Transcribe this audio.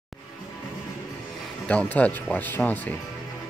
Don't touch. Watch Chauncey.